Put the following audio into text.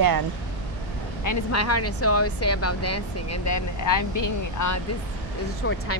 And it's my heart and soul, I always say about dancing. And then I'm being, this is a short time.